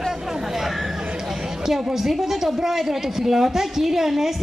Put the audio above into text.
Και οπωσδήποτε τον πρόεδρο του Φιλώτα, κύριο Ανέστη.